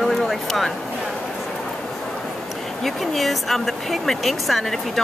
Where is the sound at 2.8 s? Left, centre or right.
Centre.